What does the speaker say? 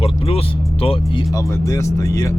Plus, то і АВД стає.